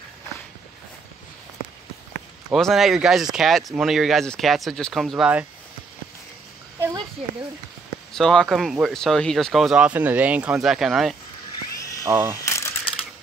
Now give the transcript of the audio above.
Wasn't that your guys' cat? One of your guys' cats that just comes by? It lives here, dude. So how come? So he just goes off in the day and comes back at night? Oh.